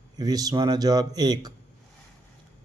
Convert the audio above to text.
20માનો જવાબ 1.